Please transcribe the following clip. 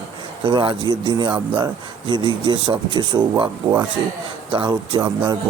তবে আজকের দিনে আপনার যেদিক দিয়ে সবচেয়ে সৌভাগ্য আছে তা হচ্ছে আপনার।